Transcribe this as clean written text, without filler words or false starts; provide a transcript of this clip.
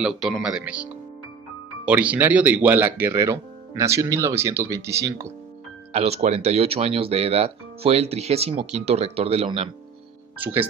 Autónoma de México. Originario de Iguala, Guerrero, nació en 1925. A los 48 años de edad fue el 35º rector de la UNAM. Su gestión